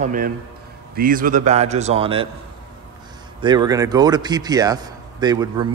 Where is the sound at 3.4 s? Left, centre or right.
Centre.